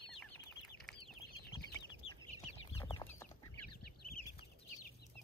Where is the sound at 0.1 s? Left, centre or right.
Centre.